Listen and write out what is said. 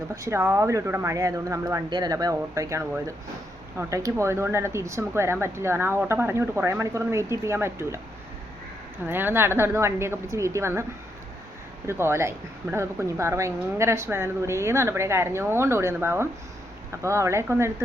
പക്ഷെ രാവിലെ തൊട്ട് ഇവിടെ മഴയായതുകൊണ്ട് നമ്മൾ വണ്ടിയിലല്ല പോയി, ഓട്ടോയ്ക്കാണ് പോയത്. ഓട്ടോയ്ക്ക് പോയതുകൊണ്ട് തന്നെ തിരിച്ച് നമുക്ക് വരാൻ പറ്റില്ല. കാരണം ആ ഓട്ടോ പറഞ്ഞു വിട്ട് കുറേ മണിക്കൂറൊന്നും വെയിറ്റ് ചെയ്യിപ്പിക്കാൻ പറ്റില്ല. അങ്ങനെ ഞങ്ങൾ നടന്ന് നടന്ന് വണ്ടിയൊക്കെ പിടിച്ച് വീട്ടിൽ വന്ന് ഒരു കോലായി. ഇവിടെ വന്നപ്പോൾ കുഞ്ഞിപ്പാറ ഭയങ്കര വിഷമമായിരുന്നു. ദൂരേന്ന് കണ്ടപ്പോഴേ കരഞ്ഞോണ്ട് ഓടി വന്നു പാവം. അപ്പോൾ അവളെയൊക്കെ ഒന്ന് എടുത്ത്.